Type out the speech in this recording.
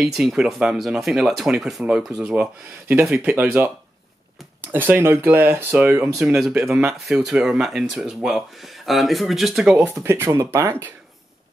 18 quid off of Amazon. I think they're like 20 quid from locals as well. So you can definitely pick those up. They say no glare, so I'm assuming there's a bit of a matte feel to it or a matte into it as well. If we were just to go off the picture on the back,